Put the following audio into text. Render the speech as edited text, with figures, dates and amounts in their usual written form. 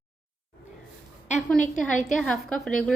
এখন একটি হাঁড়িতে half cup regular